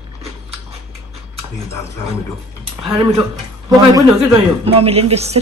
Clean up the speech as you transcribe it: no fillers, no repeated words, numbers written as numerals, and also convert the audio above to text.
यो दाल साह्रै मिठो। साह्रै मिठो। पकाइ पनि हो कि यो? मम्मीले पनि बेसी।